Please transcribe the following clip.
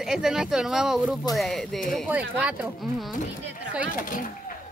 Este es nuestro nuevo grupo de Grupo de 4. Soy Chapín.